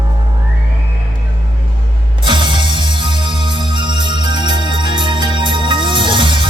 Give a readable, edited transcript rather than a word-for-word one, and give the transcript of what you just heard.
(no speech)